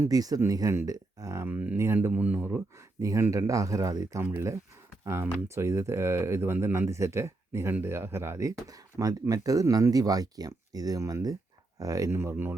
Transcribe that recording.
நந்தீசர் நிகண்டு, நிகண்டு 300, நிகண்டு அகராதி தமிழில். ஸோ இது வந்து நந்திசட்ட நிகண்டு அகராதி. மற்றது நந்தி வாக்கியம், இது வந்து இன்னும் ஒரு நூல்.